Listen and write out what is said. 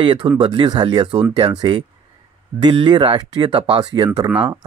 येथून बदली झाली असून त्यांचे दिल्ली राष्ट्रीय तपास यंत्रणा.